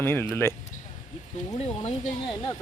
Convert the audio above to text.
മീനില്ലല്ലേ? ഈ തൂളി ഉണങ്ങിക്കഴിഞ്ഞാൽ എന്നാ?